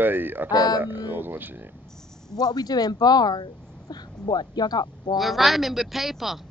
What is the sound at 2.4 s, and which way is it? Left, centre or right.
Speech, left.